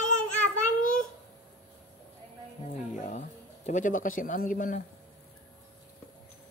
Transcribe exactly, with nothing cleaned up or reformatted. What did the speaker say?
Apa nih? Oh iya. Coba-coba kasih mam gimana?